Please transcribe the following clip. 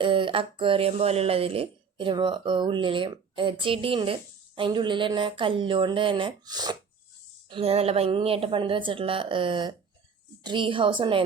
Aquarium പോലുള്ളതിൽ വരുമ്പോൾ ഉള്ളിൽ ചെടിയുണ്ട്. അതിന്റെ ഉള്ളിൽ തന്നെ കല്ലുകൊണ്ട് തന്നെ ഇങ്ങനെ നല്ല ഭംഗിയായിട്ട് പണിത് വെച്ചിട്ടുള്ള ട്രീ ഹൗസ് ഉണ്ടായിരുന്നു.